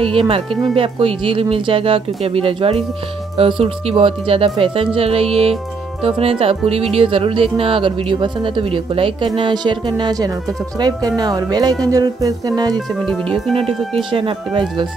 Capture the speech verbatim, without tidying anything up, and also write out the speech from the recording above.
ये मार्केट में भी आपको इजीली मिल जाएगा क्योंकि अभी रजवाड़ी सूट्स की बहुत ही ज़्यादा फैशन चल रही है। तो फ्रेंड्स, आप पूरी वीडियो ज़रूर देखना। अगर वीडियो पसंद है तो वीडियो को लाइक करना, शेयर करना, चैनल को सब्सक्राइब करना और बेल आइकन जरूर प्रेस करना, जिससे मेरी वीडियो की नोटिफिकेशन आपके पास जल्द।